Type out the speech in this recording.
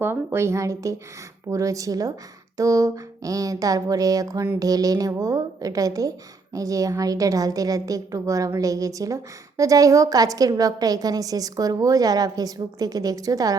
কম ওই হাঁড়িতে পুরো ছিল। তো তারপরে এখন ঢেলে নেব এটাতে। এই যে হাঁড়িটা ঢালতে ঢালতে একটু গরম লেগেছিলো। তো যাই হোক, আজকের ব্লগটা এখানে শেষ করব। যারা ফেসবুক থেকে দেখছো তারা।